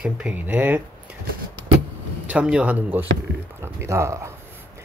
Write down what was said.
캠페인에 참여하는 것을 바랍니다.